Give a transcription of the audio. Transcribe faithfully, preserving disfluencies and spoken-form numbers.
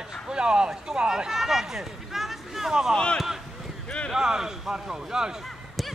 Voor jou, Alex. Kom maar, Alex. Nog een keer. Kom maar, Alex. Juist, Marco, juist.